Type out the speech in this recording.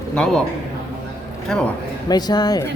น้องบอก ใช่ป่าวะ ไม่ใช่